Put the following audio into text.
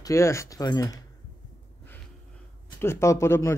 Tu jest, panie. Tu spał podobno.